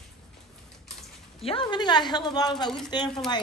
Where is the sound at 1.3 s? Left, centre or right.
Left.